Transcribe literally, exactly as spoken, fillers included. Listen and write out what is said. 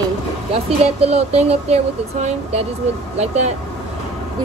Y'all see that the little thing up there with the time? That just went like that? We